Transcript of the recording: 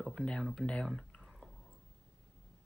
Up and down, up and down.